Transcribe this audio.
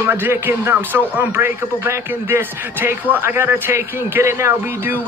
My dick and I'm so unbreakable back in this. Take what I gotta take and get it now. We do.